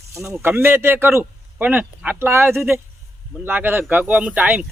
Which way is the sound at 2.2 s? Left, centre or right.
Right.